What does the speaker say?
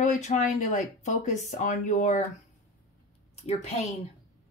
Really trying to like focus on your pain.